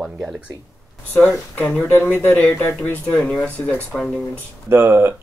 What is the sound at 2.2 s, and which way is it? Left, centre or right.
Speech, centre.